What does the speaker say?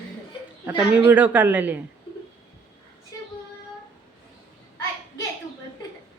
आता मी व्हिडिओ काढलेले आहे. शुभ. घे तू पण.